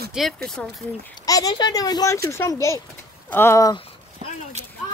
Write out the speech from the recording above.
Dipped or something. And they said they were going to some gate. I don't know.